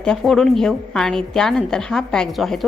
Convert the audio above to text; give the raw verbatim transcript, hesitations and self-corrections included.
त्या फोडून घेऊ आणि त्यानंतर हा पॅक जो आहे तो.